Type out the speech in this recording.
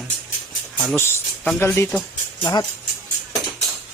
Halos tanggal dito lahat.